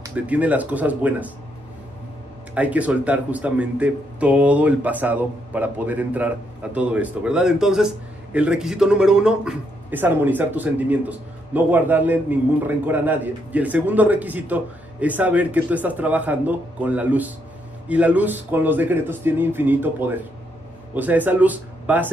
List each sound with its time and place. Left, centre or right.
0.0 s speech: centre
2.5 s speech: centre